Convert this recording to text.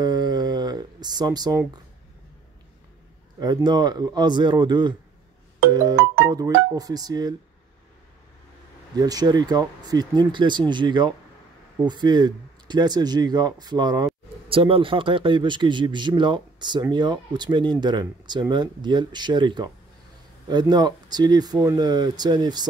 سامسونج، عندنا ال A02 produit officiel ديال الشركة، فيه 32 جيجا وفيه 3 جيجا في la RAM. الثمن الحقيقي باش كيجي بالجملة 980 درهم، الثمن ديال الشركة. عندنا تليفون ثاني في.